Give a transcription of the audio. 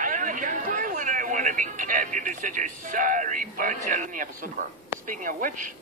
Why would I want to be captain to such a sorry bunch of... In the episode. Speaking of which,